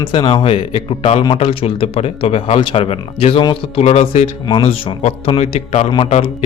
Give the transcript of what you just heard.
না হয়ে একটু টালমাটাল চলতে পারে, তবে হাল ছাড়বেন না। যে সমস্ত তুলা রাশির মানুষজন অর্থনৈতিক টালমাটাল।